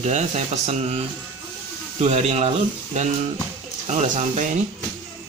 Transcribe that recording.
Udah saya pesen 2 hari yang lalu dan sekarang udah sampai ini.